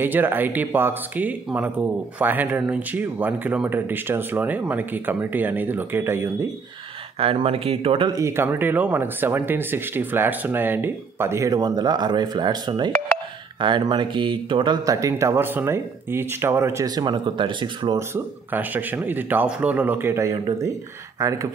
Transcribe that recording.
Major IT పార్క్స్కి మనకు 500 నుంచి 1 kilometre డిస్టెన్స్లోనే మనకి కమ్యూనిటీ అనేది లొకేట్ అయ్యింది. అండ్ మనకి టోటల్ ఈ కమ్యూనిటీలో మనకు 1760 ఫ్లాట్స్ ఉన్నాయండి. 1760 ఫ్లాట్స్ ఉన్నాయి. అండ్ మనకి టోటల్ 13 టవర్స్ ఉన్నాయి. ఈచ్ టవర్ వచ్చేసి మనకు 36 ఫ్లోర్స్ కన్స్ట్రక్షన్. ఇది టాప్ ఫ్లోర్లో లొకేట్ అయ్యి ఉంటుంది. అండ్.